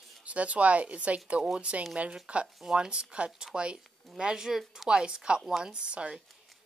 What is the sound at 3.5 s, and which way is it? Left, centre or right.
Speech, right.